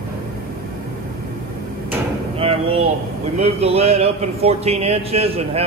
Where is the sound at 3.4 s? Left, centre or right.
Centre.